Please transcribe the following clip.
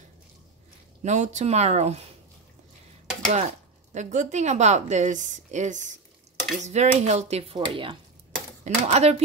No tomorrow. But the good thing about this is it's very healthy for you. I know other